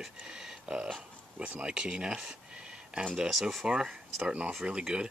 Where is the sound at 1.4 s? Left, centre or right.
Centre.